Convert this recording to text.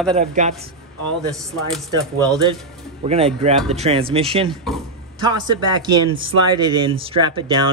Now that I've got all this slide stuff welded, we're gonna grab the transmission, toss it back in, slide it in, strap it down.